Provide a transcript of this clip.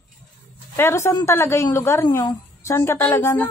Pero saan talaga yung lugar nyo? Saan ka talaga na?